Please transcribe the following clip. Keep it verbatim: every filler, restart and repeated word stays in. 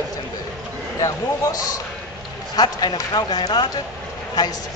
Tempel. Der Horus hat eine Frau geheiratet, heißt.